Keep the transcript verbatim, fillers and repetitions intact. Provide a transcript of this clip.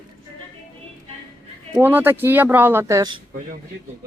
Воно такі я брала теж. Пойдем в Lidl.